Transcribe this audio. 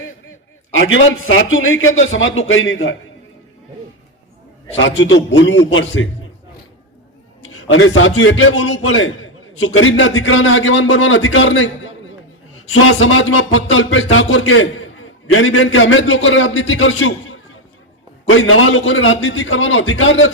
આગેવાન સાચું નહીં કે તો સમાજનું કઈ નહીં થાય. સાચું તો બોલવું પડશે અને સાચું એટલે બોલવું પડે. શું ગરીબના દીકરાને આગેવાન બનવાનો અધિકાર નહીં? શું આ સમાજમાં ફક્ત અલ્પેશ ઠાકોર કે ગેનીબેન કે અમે જ લોકો રાજનીતિ કરશું? કોઈ નવા લોકોને રાજનીતિ કરવાનો અધિકાર નથી?